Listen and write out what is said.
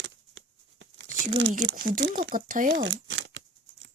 지금 이게 굳은 것 같아요.